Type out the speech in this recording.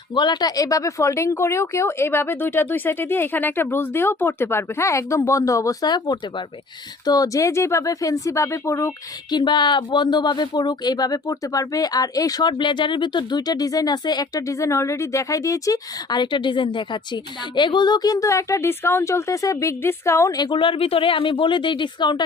গলাটা এইভাবে ফোল্ডিং করেও কেউ এইভাবে দুইটা দুই সাইডে দিয়ে এখানে একটা ব্লুজ দিয়েও পরতে পারবে। হ্যাঁ, একদম বন্ধ অবস্থায়ও পরতে পারবে। তো যে যেভাবে ফেন্সিভাবে পড়ুক কিংবা বন্ধভাবে পড়ুক, এইভাবে পরতে পারবে। আর এই শর্ট ব্লেজারের ভিতর দুইটা ডিজাইন আছে, একটা ডিজাইন অলরেডি দেখাই দিয়েছি আর একটা ডিজাইন দেখাচ্ছি। এগুলো কিন্তু একটা ডিসকাউন্ট চলতেছে, বিগ ডিসকাউন্ট। এগুলোর ভিতরে আমি বলে দিই ডিসকাউন্টটা।